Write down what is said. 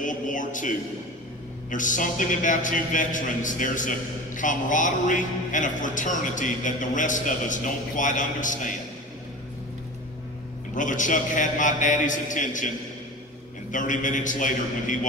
World War II. There's something about you veterans. There's a camaraderie and a fraternity that the rest of us don't quite understand. And Brother Chuck had my daddy's attention, and 30 minutes later when he